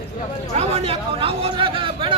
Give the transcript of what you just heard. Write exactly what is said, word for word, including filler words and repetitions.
ಸಾಮಾನ್ಯ ನಾವು ಹೋದ್ರೆ ಬೇಡ.